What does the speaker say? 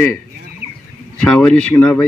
Sawari sing·naba.